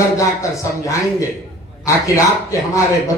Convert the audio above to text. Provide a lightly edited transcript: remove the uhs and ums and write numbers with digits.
जाकर समझाएंगे, आखिर आपके हमारे।